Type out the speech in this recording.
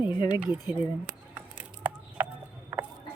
এইভাবে গেঁথে দেবেন।